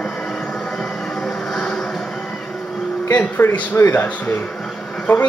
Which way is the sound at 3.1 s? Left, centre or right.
Left.